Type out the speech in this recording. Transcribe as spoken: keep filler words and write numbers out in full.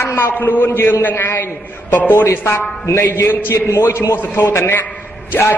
មកខ្លួនយើងនឹងឯង។ ពពោធិសត្វនៃយើងជាតិមួយឈ្មោះសទ្ធោទនៈ។